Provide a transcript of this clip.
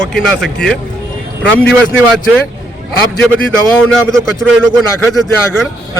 રોકી ના શકીએ. પરમ દિવસની વાત છે, આપ જે બધી દવાઓના બધો કચરો એ લોકો નાખે છે ત્યાં આગળ.